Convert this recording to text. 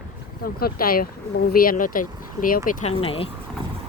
ต้องเข้าใจวงเวียนเราจะเลี้ยวไปทางไหน